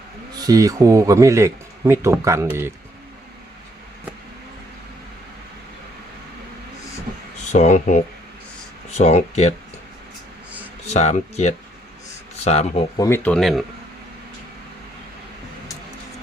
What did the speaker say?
สี่คู่ก็มีเลขมีตัวกันอีก 26 27 37 36ว่ามีตัวเน้น